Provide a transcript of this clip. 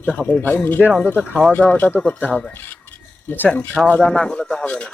হবে ভাই, নিজের অন্তত খাওয়া দাওয়াটা তো করতে হবে, বুঝছেন? খাওয়া দাওয়া না করলে তো হবে না।